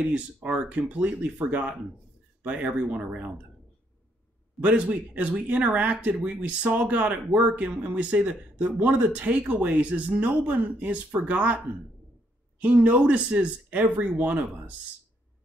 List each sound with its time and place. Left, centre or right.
0.1 s speech: right
4.6 s speech: right